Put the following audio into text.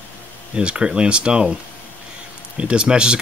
It is correctly installed. It just matches the